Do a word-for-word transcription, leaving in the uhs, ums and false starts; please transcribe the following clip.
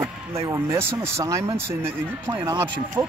They were missing assignments, and you're playing option football.